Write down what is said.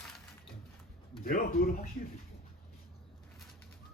내가 그거를 확실히 느껴.